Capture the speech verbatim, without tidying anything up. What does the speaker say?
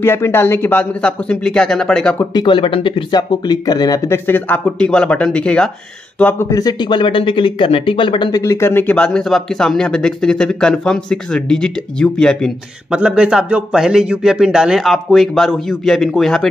U P I pin डालने के बाद में आपको सिंपली क्या करना पड़ेगा, आपको टिक वाले बटन पे फिर से आपको क्लिक कर देना है। देख सकते हैं आपको टिक वाला बटन दिखेगा, तो आपको फिर से टिक वाले बटन पे क्लिक करना है। टिक वाले बटन पे क्लिक करने के बाद में सब आपके सामने यहाँ पे देख सकते हैं सभी confirm six digit U P I pin, मतलब गाइस आप जो पहले U P I pin डालें आपको एक बार वही U P I pin को यहाँ पे।